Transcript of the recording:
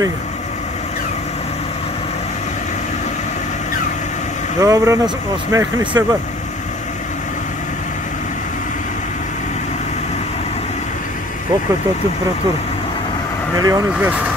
Dobro, osmehni se bar. Koliko je to temperatura? 1.200.000.